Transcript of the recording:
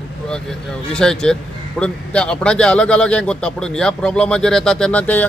विशयाचेर, पूण ते आपणाचे अलग अलग हें करता, पूण ह्या प्रॉब्लमाचेर येता तेन्ना ते.